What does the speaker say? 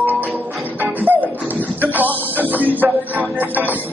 Je pense que je suis jamais.